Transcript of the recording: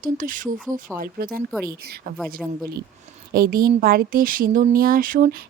অত্যন্ত শুভ ফল প্রদান করে বজরংবলী। এই দিন বাড়িতে সিঁদুর নিয়ে আসুন।